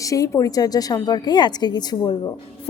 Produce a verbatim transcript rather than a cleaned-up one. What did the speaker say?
সেই পরিচর্যা সম্পর্কেই আজকে কিছু বলবো।